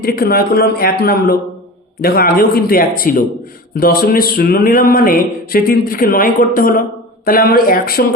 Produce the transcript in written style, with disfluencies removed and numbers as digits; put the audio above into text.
ত্রিকে 9 করলাম, 1 নামলো। দেখো আগেও কিন্তু 1 ছিল, দশমিক শূন্য নিলাম মানে সে 3 ত্রিকে 9 করতে হলো। তাহলে আমরা এক সংখ্যা।